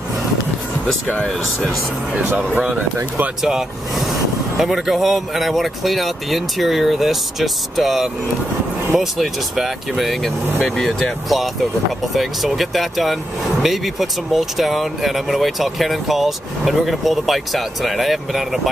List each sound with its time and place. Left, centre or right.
1.1 s speech: centre
3.4 s speech: centre